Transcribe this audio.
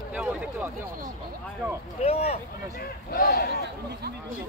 태영아, 태영아, 태영아.